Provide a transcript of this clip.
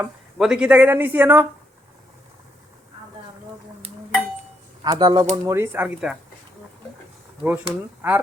বদি কিতা কিতা নিছি এনো? আদা, লবণ, মরিচ। আদা, লবণ, মরিচ আর কিতা? রসুন আর।